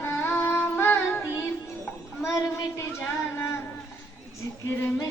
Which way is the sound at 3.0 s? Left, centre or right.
Left.